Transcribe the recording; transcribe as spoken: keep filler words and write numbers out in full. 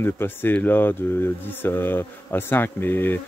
De passer là de dix à, à cinq, mais.